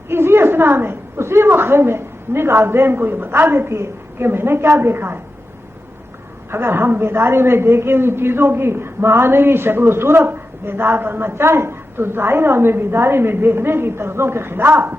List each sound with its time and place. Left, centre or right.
0.1 s a woman's voice: right
6.5 s a man's voice: right